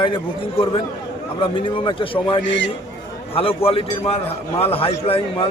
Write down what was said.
Booking করবেন। আমরা minimum একটা সময় নিয়ে নিই। ভালো কোয়ালিটির মাল, হাই ফ্লাইং মাল।